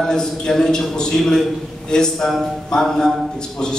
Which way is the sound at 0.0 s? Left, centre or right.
Centre.